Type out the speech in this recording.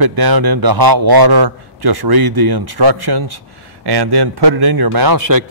It down into hot water, just read the instructions, and then put it in your mouth, shake.